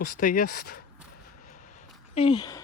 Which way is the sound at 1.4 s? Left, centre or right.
Left.